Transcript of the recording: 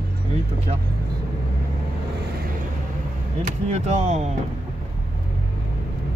Oui, tocard. Et le clignotant.